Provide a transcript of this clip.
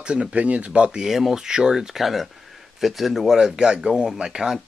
And opinions about the ammo shortage kind of fits into what I've got going with my content.